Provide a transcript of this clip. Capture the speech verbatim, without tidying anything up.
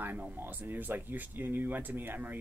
Almost. And it was like you and you went to me. I remember.